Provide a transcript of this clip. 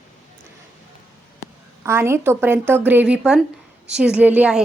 आणि तोपर्यंत ग्रेव्ही पण शिजलेली आहे.